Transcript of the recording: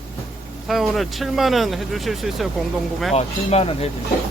사장님 오늘 7만원 해주실 수 있어요? 공동구매? 아, 7만 원 해드릴게요.